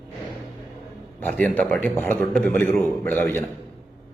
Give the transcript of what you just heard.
ಭಾರತೀಯ ಜನತಾ ಪಾರ್ಟಿ ಬಹಳ ದೊಡ್ಡ ಬೆಂಬಲಿಗರು ಬೆಳಗಾವಿ ಜನ.